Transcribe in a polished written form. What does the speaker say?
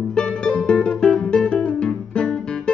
(no speech)